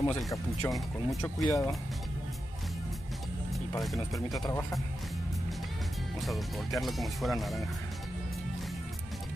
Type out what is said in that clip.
El capuchón con mucho cuidado y para que nos permita trabajar. Vamos a voltearlo como si fuera naranja.